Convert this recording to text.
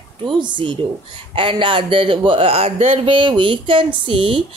to 0. And other way we can see